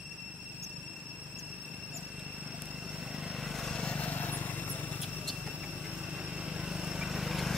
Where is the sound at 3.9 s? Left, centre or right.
Left.